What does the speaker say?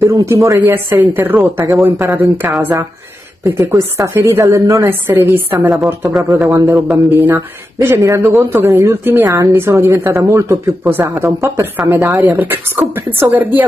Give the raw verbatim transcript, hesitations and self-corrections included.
Per un timore di essere interrotta che avevo imparato in casa, perché questa ferita del non essere vista me la porto proprio da quando ero bambina. Invece mi rendo conto che negli ultimi anni sono diventata molto più posata, un po' per fame d'aria, perché lo scompenso cardiaco.